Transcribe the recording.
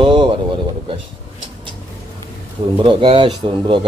Waduh, waduh, waduh guys. Turun bro guys, turun bro.